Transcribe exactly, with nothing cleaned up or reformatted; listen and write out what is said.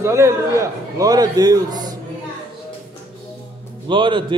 Aleluia. Glória a Deus. Glória a Deus.